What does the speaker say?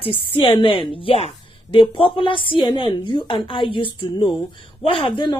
Is CNN, yeah, the popular CNN you and I used to know. Why have they not